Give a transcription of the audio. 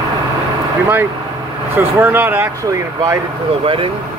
We might, since we're not actually invited to the wedding,